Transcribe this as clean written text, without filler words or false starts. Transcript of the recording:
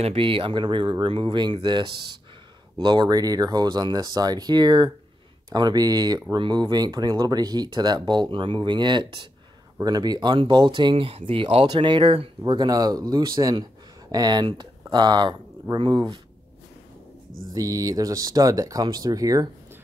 I'm going to be removing this lower radiator hose on this side here. I'm going to be putting a little bit of heat to that bolt and removing it. We're going to be unbolting the alternator. We're going to loosen and remove there's a stud that comes through here.